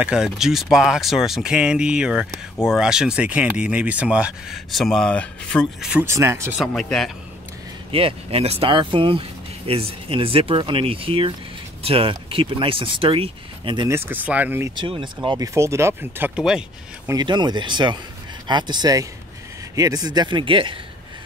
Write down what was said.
Like a juice box or some candy, or I shouldn't say candy, maybe some fruit snacks or something like that. Yeah, and the styrofoam is in a zipper underneath here to keep it nice and sturdy. And then this could slide underneath too, and this can all be folded up and tucked away when you're done with it. So I have to say, yeah, this is definite get.